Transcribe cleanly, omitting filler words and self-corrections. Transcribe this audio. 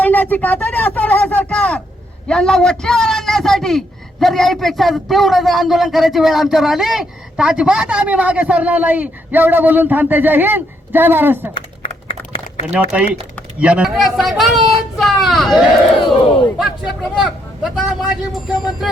सैन्याची कातडी असणार हे सरकार यांना वटण्यावर आणण्यासाठी जर यापेक्षा तीव्र जर आंदोलन करायची वेळ आमच्यावर आली तर अजिबात आम्ही मागे सरणार नाही. एवढं बोलून थांबते. जय हिंद, जय महाराष्ट्र. धन्यवाद ताई. यानंतर साहेबांचा पक्ष प्रमुख तथा माजी मुख्यमंत्री.